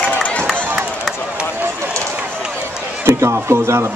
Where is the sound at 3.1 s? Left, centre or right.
Right.